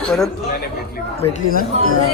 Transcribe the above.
परत भेटली ना.